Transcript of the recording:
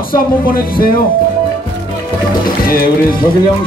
박수 한번 보내주세요. 예, 우리 조길형.